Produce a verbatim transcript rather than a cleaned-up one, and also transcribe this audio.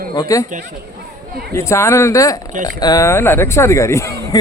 Okay, ഈ ചാനലിന്റെ അല്ല, രക്ഷാധികാരി.